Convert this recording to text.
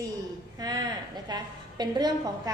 4 5 นะคะ เป็นเรื่องของการ